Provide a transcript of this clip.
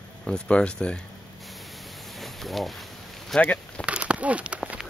On his birthday. Fuck off. Take it. Ooh.